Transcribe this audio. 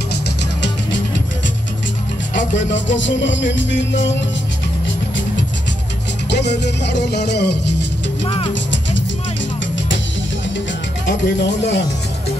Àpẹ̀nà kò súnmọ́ mi ń bínú. Kọ́mẹ́lẹ́ márùn lára. Àpẹ̀nà ọ̀la.